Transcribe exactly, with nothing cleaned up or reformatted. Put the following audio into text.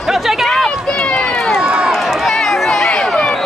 Go, Jacob!